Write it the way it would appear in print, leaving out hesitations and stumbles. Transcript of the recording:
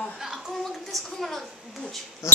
Acum mă gândesc numai la buci.